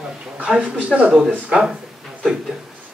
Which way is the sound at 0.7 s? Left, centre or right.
Right.